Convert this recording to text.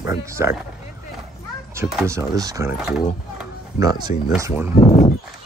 Exact. Check this out. This is kind of cool. I've not seen this one.